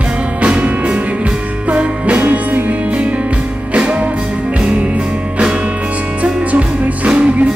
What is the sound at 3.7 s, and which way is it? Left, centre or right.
Music, right.